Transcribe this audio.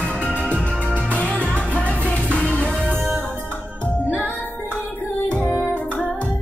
And I'm perfectly loved. Nothing could ever.